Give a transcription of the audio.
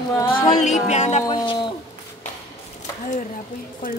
Con Lipia, anda pues. Ay, de verdad, pues. Con